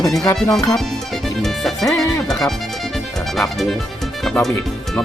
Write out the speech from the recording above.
สวัสดีครับพี่น้องครับไปกินแซ่บๆนะครับ ลาบหมูกับบะหมี่เนาะ.